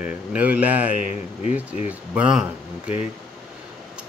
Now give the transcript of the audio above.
No lying. This is bomb, okay?